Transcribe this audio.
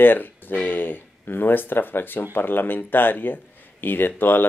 De nuestra fracción parlamentaria y de todas las